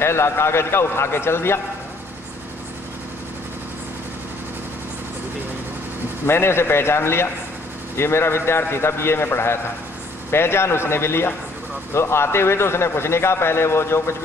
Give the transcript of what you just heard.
थैला कागज का उठा के चल दिया। मैंने उसे पहचान लिया, ये मेरा विद्यार्थी था, बीए में पढ़ाया था। पहचान उसने भी लिया। तो आते हुए तो उसने कुछ नहीं कहा, पहले वो जो कुछ।